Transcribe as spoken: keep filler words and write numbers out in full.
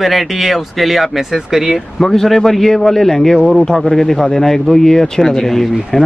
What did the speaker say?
Variety है उसके लिए आप मैसेज करिए। बाकी सर एक बार ये वाले लहंगे और उठा करके दिखा देना एक दो, ये अच्छे लग रहे हैं ये भी, है ना।